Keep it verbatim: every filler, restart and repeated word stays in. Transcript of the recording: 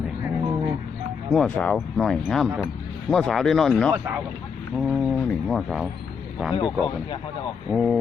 โอ้ งัวสาวหน่อยงามครับงัวสาวด้วยเนาะนี่เนาะ สาวครับ โอ้นี่งัวสาวสามที่กอบกัน เขาจะออก โอ้